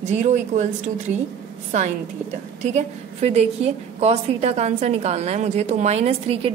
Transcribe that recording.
0 equals to 3 sine theta, ठीक है। फिर देखिए कॉस थीटा का आंसर निकालना है मुझे, तो -3 के।